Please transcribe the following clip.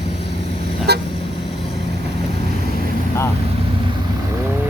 นะ โอ้